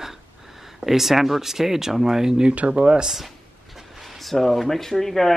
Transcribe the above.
A Sandworks cage on my new Turbo S. So make sure you guys